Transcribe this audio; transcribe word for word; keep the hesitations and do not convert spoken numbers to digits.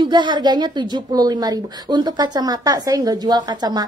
Juga harganya tujuh puluh lima ribu. Untuk kacamata, saya nggak jual kacamata.